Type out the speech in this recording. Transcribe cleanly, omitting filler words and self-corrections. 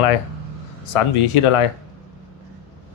อะไร สันหวีคิดอะไร